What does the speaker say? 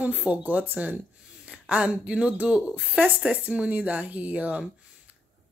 Forgotten. And you know, the first testimony that he